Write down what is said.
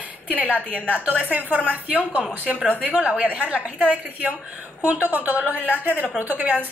Tiene la tienda. Toda esa información, como siempre os digo, la voy a dejar en la cajita de descripción junto con todos los enlaces de los productos que voy a